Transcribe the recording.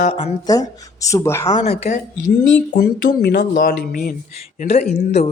அன்த சுப்ஹானக இன்னி குன்து மினல் லாலிமீன் என்ற இந்த.